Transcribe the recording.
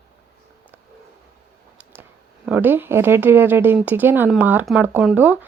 ನೋಡಿ, 2 2 ಇಂಚಿಗೆ ನಾನು ಮಾರ್ಕ್ ಮಾಡಿಕೊಂಡು.